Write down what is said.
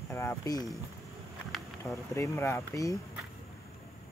Rapi. Door trim rapi.